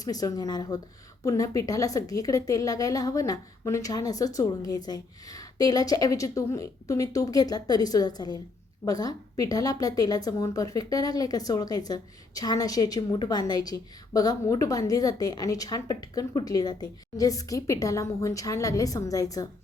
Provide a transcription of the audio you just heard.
मिसळून घेणार आहोत. पुन्हा पिठाला सगळीकडे तेल लागायला हवं ना, म्हणून छान असं चोळून घ्यायचं आहे. तेलाच्या ऐवजी तुम्ही तूप घेतला तरीसुद्धा चालेल. बघा, पिठाला आपल्या तेलाचं मोहन परफेक्ट लागलं आहे कसं ओळखायचं? छान अशी याची मूठ बांधायची. बघा, मूठ बांधली जाते आणि छान पटकन फुटली जाते, म्हणजेच की पिठाला मोहन छान लागले समजायचं.